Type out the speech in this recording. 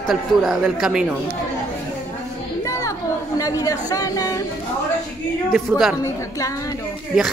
Esta altura del camino? Nada, una vida sana. Disfrutar. Claro. Viajar.